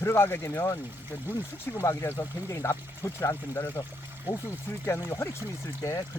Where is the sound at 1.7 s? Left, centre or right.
Left.